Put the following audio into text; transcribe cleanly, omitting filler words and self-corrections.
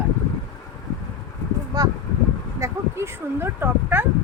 বাহ, দেখো কি সুন্দর টপটা।